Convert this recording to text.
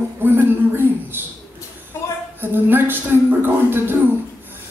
Women Marines. And the next thing we're going to do